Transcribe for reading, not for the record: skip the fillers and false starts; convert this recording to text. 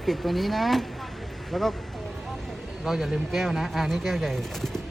ปิดตัวนี้นะ แล้วก็ เราอย่าลืมแก้วนะ นี่แก้วใหญ่